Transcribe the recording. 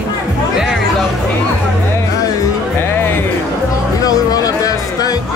Very low key. Hey. Hey. You know we roll up that stank.